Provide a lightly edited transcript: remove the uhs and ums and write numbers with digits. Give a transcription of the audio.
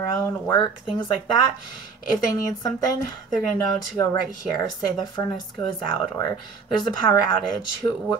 Own, work, things like that. If they need something, they're going to know to go right here. Say the furnace goes out or there's a power outage.